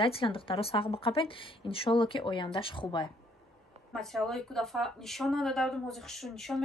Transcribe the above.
Духтаро, сахт биқапен, иншолло, ки ояндаш хубае. Материалҳои ку дафъа нишон надода будам, ҳозир хушрӯ нишон.